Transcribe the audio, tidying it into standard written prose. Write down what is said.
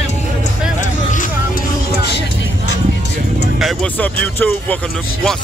Hey, what's up, YouTube? Welcome to Watch.